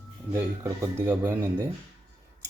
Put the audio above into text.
ఇక్కడ కొద్దిగా పోయింది.